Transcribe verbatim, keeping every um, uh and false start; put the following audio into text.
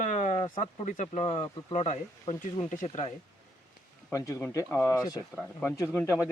सात फुटीचा plough plot आहे, पंचवीस गुंठे क्षेत्र आहे. पंचवीस गुंठे अं, क्षेत्र आहे. पंचवीस गुंठ्यामध्ये.